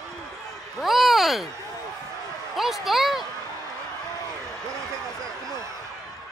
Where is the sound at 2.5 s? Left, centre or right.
Centre.